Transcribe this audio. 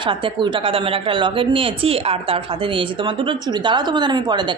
সাথে 20 টাকা দামের একটা লকেট নিয়েছি, আর তার সাথে নিয়েছি তোমার দুটো চুড়ি। দাঁড়াও, তোমাদের আমি পরে দেখ।